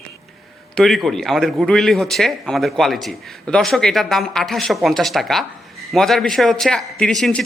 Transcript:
তৈরি করি। আমাদের গুডউইলই হচ্ছে আমাদের কোয়ালিটি। তো দর্শক, এটার দাম 2850 টাকা। মজার বিষয় হচ্ছে 30 ইঞ্চি।